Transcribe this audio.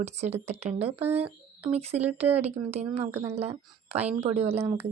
പൊടിച്ചെടുത്തിട്ടുണ്ട്. അപ്പോൾ മിക്സിയിലിട്ട് അടിക്കുമ്പോഴത്തേനും നമുക്ക് നല്ല ഫൈൻ പൊടി പോലെ നമുക്ക്.